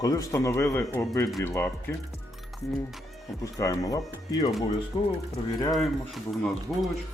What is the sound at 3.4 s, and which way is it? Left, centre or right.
Speech, centre.